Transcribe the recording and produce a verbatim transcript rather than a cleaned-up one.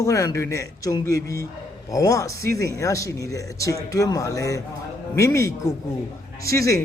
ခရံတွေနဲ့ကြုံတွေ့ပြီးဘဝစည်းစိမ်ရရှိနေတဲ့အချိန်အတွင်းမှာလဲမိမိကိုယ်ကိုစည်းစိမ်။